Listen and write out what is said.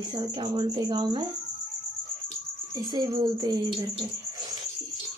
सब क्या बोलते गांव में, ऐसे ही बोलते हैं इधर पे।